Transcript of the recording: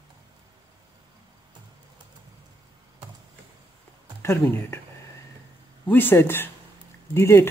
Terminate. We set delay.